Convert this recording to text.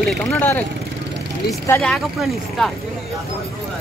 लेता हूँ ना डायरेक्ट। निस्ता जाएगा पूरा निस्ता।